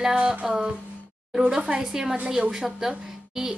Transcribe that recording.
रोडोफायसियामधलं येऊ शकतं की.